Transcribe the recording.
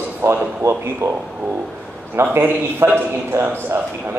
For the poor people who not very effective in terms of economic.